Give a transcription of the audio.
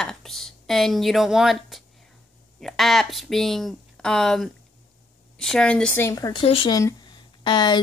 Apps, and you don't want your apps being sharing the same partition as.